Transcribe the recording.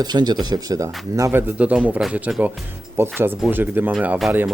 Wszędzie to się przyda. Nawet do domu, w razie czego podczas burzy, gdy mamy awarię.